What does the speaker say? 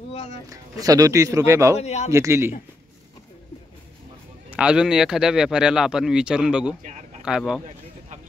37 रुपये भाव घेतलेली. अजून एखाद्या व्यापाऱ्याला आपण विचारून बघू काय भाव.